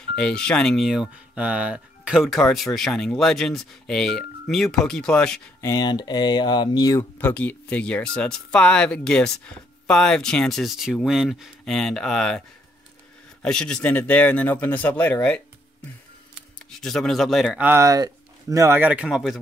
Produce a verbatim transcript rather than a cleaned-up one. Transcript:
A Shining Mew, uh, code cards for Shining Legends, a Mew Poke Plush, and a uh, Mew Poke Figure. So that's five gifts, five chances to win, and uh, I should just end it there and then open this up later, right? Should just open this up later. Uh, no, I gotta come up with